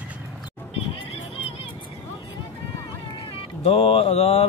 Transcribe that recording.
2000।